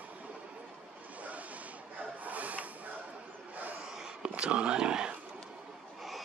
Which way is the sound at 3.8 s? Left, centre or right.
Centre.